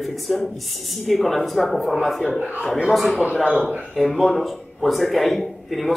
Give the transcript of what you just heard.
Infección, y si sigue con la misma conformación que habíamos encontrado en monos, puede ser que ahí tenemos.